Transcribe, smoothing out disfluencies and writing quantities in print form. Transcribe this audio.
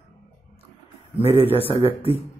मेरे जैसा व्यक्ति।